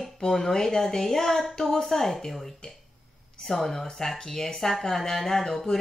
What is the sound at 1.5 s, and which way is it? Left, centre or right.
Speech, left.